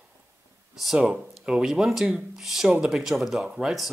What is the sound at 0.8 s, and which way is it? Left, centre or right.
Speech, centre.